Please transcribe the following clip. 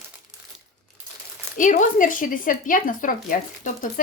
І розмір 65 на 45. Тобто це